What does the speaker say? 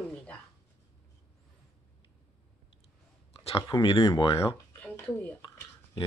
입니다. 작품 이름이 뭐예요? 장토이요. 예.